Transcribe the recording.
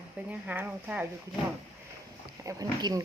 เพิ่นยังหารองเท้าอยู่พี่น้อง ให้เพิ่นกิน